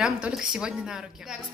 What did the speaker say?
Только сегодня на руки. Да.